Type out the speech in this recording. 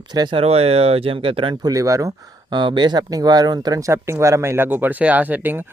Thresher હોય, જેમ કે ત્રણ ફૂલીવાળું, બે શાફ્ટિંગ વાળું, ત્રણ શાફ્ટિંગ વાળામાં લાગુ પડશે આ સેટિંગ.